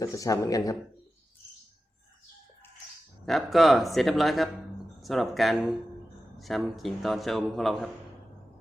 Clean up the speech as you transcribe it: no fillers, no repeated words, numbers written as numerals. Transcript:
ก็จะชำเหมือนกันครับ ครับก็เสร็จเรียบร้อยครับสำหรับการ ชำกิ่งตอนชะอมของเราครับ